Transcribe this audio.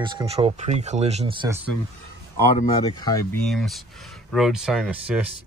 Cruise control, pre-collision system, automatic high beams, road sign assist.